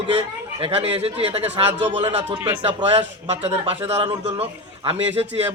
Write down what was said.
এখানে এসেছি, এটাকে সাহায্য বলে না, ছোট্ট একটা প্রয়াস বাচ্চাদের পাশে দাঁড়ানোর জন্য আমি এসেছি।